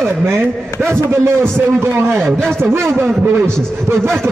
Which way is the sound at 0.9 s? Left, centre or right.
Right.